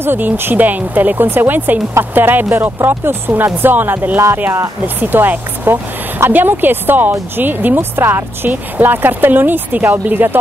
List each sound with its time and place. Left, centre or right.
0.0 s speech: right